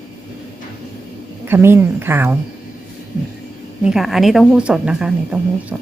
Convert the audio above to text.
ขมิ้นขาว นี่ค่ะ อันนี้เต้าหู้สดนะคะนี่เต้าหู้สด